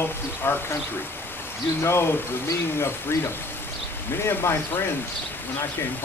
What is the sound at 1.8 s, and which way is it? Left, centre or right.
Speech, left.